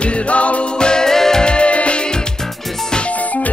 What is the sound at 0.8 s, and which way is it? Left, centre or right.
Music, left.